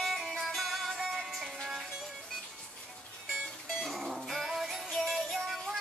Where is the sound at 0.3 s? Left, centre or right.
Centre.